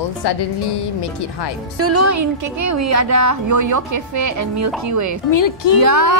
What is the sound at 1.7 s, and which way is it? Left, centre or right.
A woman's voice, right.